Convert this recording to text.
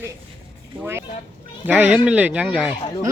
ยายเห็นเป็นเลขหยังยาย